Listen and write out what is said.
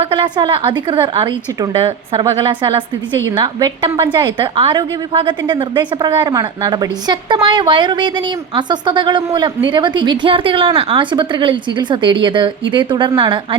സർവകലാശാല അധികൃതർ അറിയിച്ചിട്ടുണ്ട്. സർവകലാശാല സ്ഥിതി ചെയ്യുന്ന വെട്ടം പഞ്ചായത്ത് ആരോഗ്യ വിഭാഗത്തിന്റെ നിർദ്ദേശപ്രകാരമാണ് നടപടി. ശക്തമായ വയറുവേദനയും അസ്വസ്ഥതകളും മൂലം നിരവധി വിദ്യാർത്ഥികളാണ് ആശുപത്രികളിൽ ചികിത്സ തേടിയത്. ഇതേ തുടർന്നാണ്.